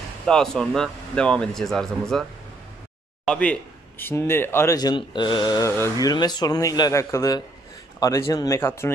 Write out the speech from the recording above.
Daha sonra devam edeceğiz arızamıza. Abi şimdi aracın yürüme sorunuyla alakalı aracın mekatronik